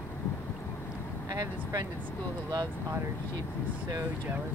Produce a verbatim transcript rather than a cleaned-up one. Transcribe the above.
I have this friend at school who loves otters. She'd be so jealous.